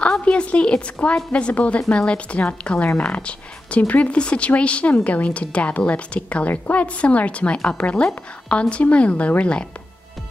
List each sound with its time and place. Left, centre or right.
0.2 s speech: centre